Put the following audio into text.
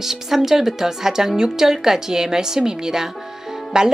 13절부터 4장 6절까지의 말씀입니다.